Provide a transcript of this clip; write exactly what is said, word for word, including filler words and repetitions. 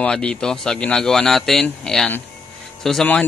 Dito sa ginagawa natin. Ayan. So sa mga